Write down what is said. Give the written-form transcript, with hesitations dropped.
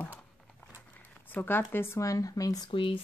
So got this one, main squeeze.